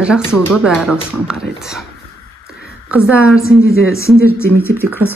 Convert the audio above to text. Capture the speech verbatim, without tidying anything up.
Жақсы болды ғой, бәрі осыған қарайды. Қыздар, сенде де, сендер де мектепте.